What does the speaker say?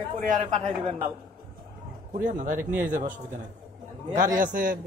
কুরিয়ারে পাঠিয়ে দিবেন না? কুরিয়ার না, ডাইরেক্ট নিয়ে যাবে, অসুবিধা নেই, গাড়ি আছে।